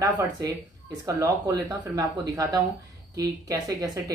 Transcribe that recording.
फटाफट से इसका लॉक खोल लेता हूँ, फिर मैं आपको दिखाता हूँ कि कैसे कैसे।